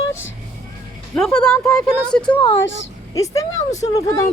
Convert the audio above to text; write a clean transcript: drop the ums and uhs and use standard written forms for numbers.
Rafadan Tayfa'nın sütü var. İstemiyor musun Rafadan?